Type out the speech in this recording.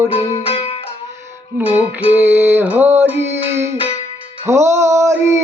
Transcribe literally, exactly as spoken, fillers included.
মুখে হরি হরি।